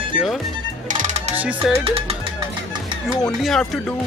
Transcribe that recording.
Here, she said you only have to do